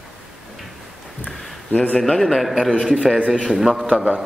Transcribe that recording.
Ez egy nagyon erős kifejezés, hogy magtagadta.